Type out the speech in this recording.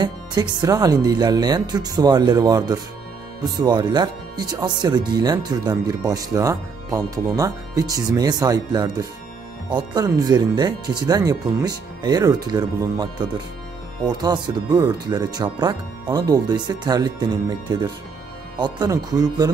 Tek sıra halinde ilerleyen Türk süvarileri vardır. Bu süvariler İç Asya'da giyilen türden bir başlığa, pantolona ve çizmeye sahiplerdir. Atların üzerinde keçiden yapılmış eyer örtüleri bulunmaktadır. Orta Asya'da bu örtülere çaprak, Anadolu'da ise terlik denilmektedir. Atların kuyruklarında